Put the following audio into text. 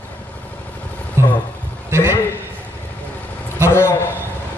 ᱛᱮᱦᱮᱧ ᱟᱵᱚ।